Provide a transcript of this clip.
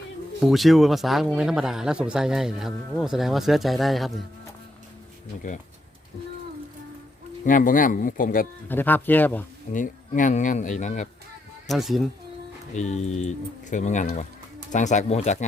ปูชิวมาสางมันไม่ธรรมดาแล้วสมใจง่ายนะครับ โอ้แสดงว่าเสื้อใจได้ครับเนี่ย นี่ก็งามบ่งามผมก็ อันนี้ภาพแก้บ่ อันนี้งานไอ้นั้นครับ งานศิลป์ ไอ้เคยมางานหรอวะสร้างสากบ่จากงาน